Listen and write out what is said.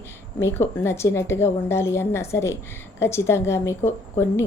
మీకు నచ్చినట్టుగా ఉండాలి అన్నా సరే ఖచ్చితంగా మీకు కొన్ని.